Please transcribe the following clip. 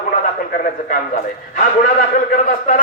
गुन्हा दाखल करण्याचं काम झालंय. हा गुन्हा दाखल करत असताना.